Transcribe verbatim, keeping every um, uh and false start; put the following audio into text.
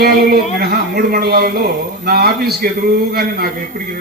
మండలాలలో మినహా మూడు మండలాలలో నా ఆఫీస్కి ఎదురుగానే నాకు ఎప్పటికి.